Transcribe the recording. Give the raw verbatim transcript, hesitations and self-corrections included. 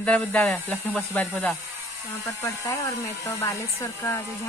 କେନ୍ଦ୍ର ବିଦ୍ୟାଳୟ ଲକ୍ଷ୍ମୀ ବସ ବାରିପଦା। वहाँ पर पढ़ता है। और मैं तो बालेश्वर का जो।